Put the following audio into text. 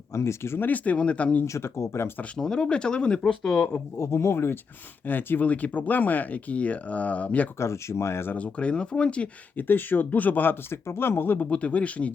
Англійські журналісти, вони там нічого такого прям страшного не роблять, але вони просто обумовлюють ті великі проблеми, які, м'яко кажучи, має зараз Україна на фронті, і те, що дуже багато з цих проблем могли би бути вирішені.